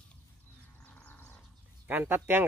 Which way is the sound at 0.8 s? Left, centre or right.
Left.